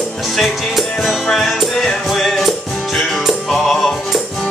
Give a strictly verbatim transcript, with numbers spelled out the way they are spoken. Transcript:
A safety net of friends in which to fall.